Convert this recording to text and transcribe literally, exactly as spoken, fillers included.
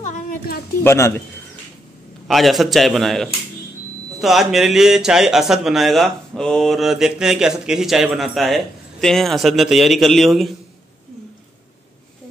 बना दे। आज असद चाय बनाएगा। तो आज मेरे लिए चाय असद बनाएगा और देखते हैं कि असद कैसी चाय बनाता है। देखते हैं, असद ने तैयारी कर ली होगी।